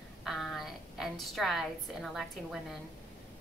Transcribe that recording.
And strides in electing women.